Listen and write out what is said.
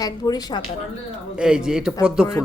1 ভরি 7 আনা। এই যে এটা পদ্ম ফুল।